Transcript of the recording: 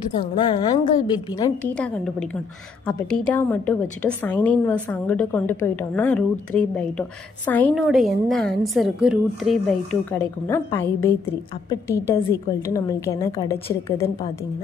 இருக்காங்கன்னா angle பிட்வீனாக theta கண்டுபிடிக்கணும். அப்போ டீட்டாவை மட்டும் வச்சுட்டு சைன் இன்வர்ஸ் அங்கிட்டு கொண்டு போயிட்டோம்னா √3/2. சைனோட எந்த ஆன்சருக்கு √3/2 கிடைக்கும்னா π/3. அப்போ theta is equal to நம்மளுக்கு என்ன கிடச்சிருக்குதுன்னு பார்த்தீங்கன்னா.